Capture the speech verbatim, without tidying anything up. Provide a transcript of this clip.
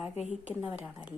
ആഗ്രഹിക്കുന്നവരാണ്.